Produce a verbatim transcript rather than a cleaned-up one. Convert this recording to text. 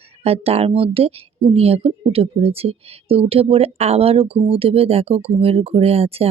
আর তার মধ্যে উনি এখন উঠে পড়েছে। তো উঠে পড়ে আবারও ঘুমু দেবে, দেখো ঘুমের ঘোরে আছে।